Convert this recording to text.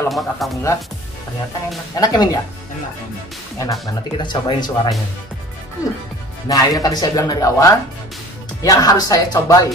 Lemot atau enggak. Ternyata enak. Enak ya, Min ya? Enak, enak. Enak. Nah, nanti kita cobain suaranya. Nah, ini tadi saya bilang dari awal, yang harus saya cobain.